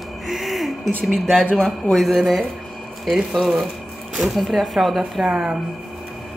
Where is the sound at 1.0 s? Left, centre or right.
Centre.